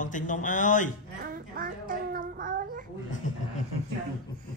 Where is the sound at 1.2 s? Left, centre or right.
Right.